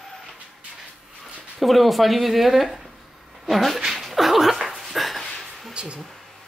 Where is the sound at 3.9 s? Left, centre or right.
Centre.